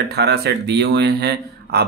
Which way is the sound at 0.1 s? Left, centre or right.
Right.